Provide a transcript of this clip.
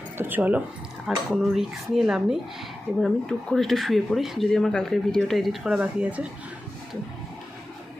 তো চলো, আর কোনো রিস্ক নিয়ে লাভ নেই। এবার আমি টুক করে একটু শুয়ে পড়ি, যদি আমার কালকের ভিডিওটা এডিট করা বাকি আছে তো।